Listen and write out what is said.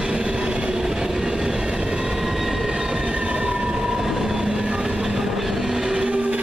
(no speech)